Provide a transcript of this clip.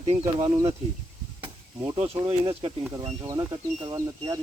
Cutting કરવાનું નથી. મોટો છોડો એને જ કટિંગ કરવાનું છે, આને કટિંગ કરવાનું નથી. આ.